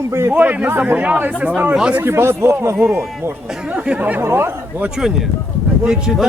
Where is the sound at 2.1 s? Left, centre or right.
Right.